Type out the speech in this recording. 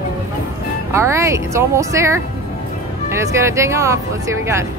All right, it's almost there. And it's gonna ding off. Let's see what we got.